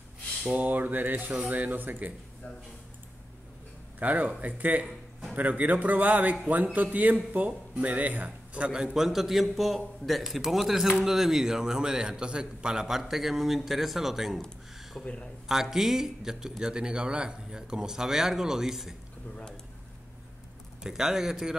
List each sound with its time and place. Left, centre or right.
0.6 s a man's voice: right
4.0 s a man's voice: right; by 14.4 s centre
15.0 s speech: left
15.4 s speech: centre
19.3 s speech: centre
20.8 s speech: centre